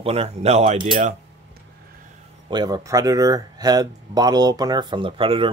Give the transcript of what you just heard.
Opener, no idea. We have a Predator head bottle opener from the Predator